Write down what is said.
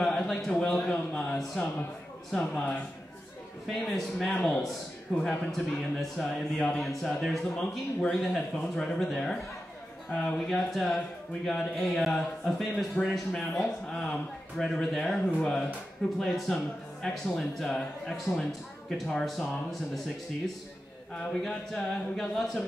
I'd like to welcome some famous mammals who happen to be in the audience. There's the monkey wearing the headphones right over there. We got a famous British mammal right over there who played some excellent guitar songs in the 60s. We got lots of